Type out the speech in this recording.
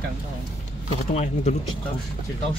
Koj qhov rooj leej twg lub tsis tau.